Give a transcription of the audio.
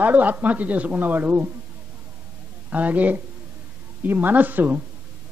వాడు ఆత్మహత్య చేసుకున్నవాడు. అలాగే ఈ మనస్సు.